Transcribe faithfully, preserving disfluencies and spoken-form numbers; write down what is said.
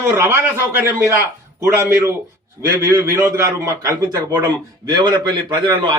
రవాణా సౌకర్యం మీద కూడా మీరు వినోద్ గారు మాకు కల్పించకపోవడం వేమనపల్లి ప్రజలను.